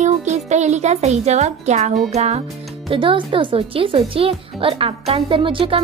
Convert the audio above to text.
हूँ कि इस पहेली का सही जवाब क्या होगा। तो दोस्तों सोचिए सोचिए और आपका आंसर मुझे।